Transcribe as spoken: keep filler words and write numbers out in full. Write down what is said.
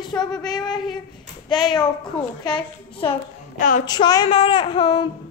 This rubber band right here, they are cool, okay? So, uh, try them out at home.